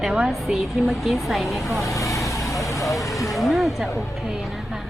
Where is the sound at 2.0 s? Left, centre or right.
Left.